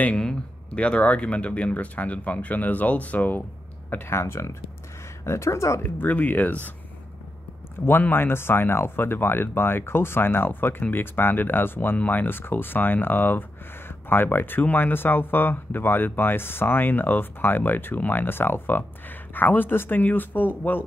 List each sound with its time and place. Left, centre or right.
0.2 s speech: centre
4.0 s speech: left
5.9 s speech: left
7.8 s speech: left